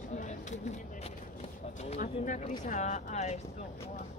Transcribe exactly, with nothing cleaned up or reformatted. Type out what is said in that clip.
Hace una crisis a, a esto. Buah.